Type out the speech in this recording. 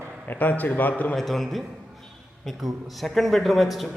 Attached bathroom అయితే ఉంది. మీకు సెకండ్ బెడ్రూమ్ అయితే.